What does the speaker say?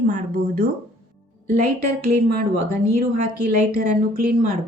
ಮಾಡಬಹುದು. Lighter clean ಮಾಡುವಾಗ ನೀರು ಹಾಕಿ ಲೈಟರನ್ನು ಕ್ಲೀನ್ ಮಾಡಬಹುದು.